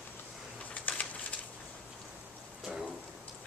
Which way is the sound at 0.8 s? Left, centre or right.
Left.